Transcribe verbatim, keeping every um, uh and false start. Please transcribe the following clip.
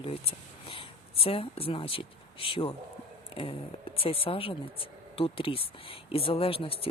Це значить, що е, цей саджанець тут ріс, і в залежності.